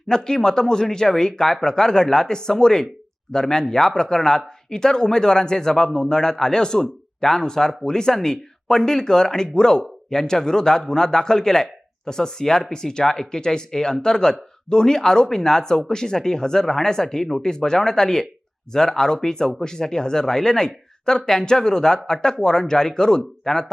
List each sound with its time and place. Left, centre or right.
0.3 s speech: centre